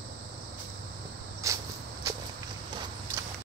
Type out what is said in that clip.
(no speech)